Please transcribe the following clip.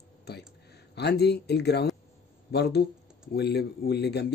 طيب عندي ال ground برضو واللي جنبيه.